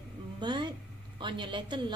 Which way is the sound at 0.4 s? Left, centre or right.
Centre.